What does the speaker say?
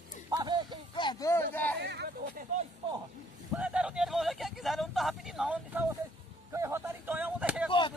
Pra ver quem é doido, é? Vocês dois, porra. Vocês deram o dinheiro de vocês, quem quiser, eu não tava pedindo não. Eu disse a vocês que eu ia votar em Tonhão, você chega.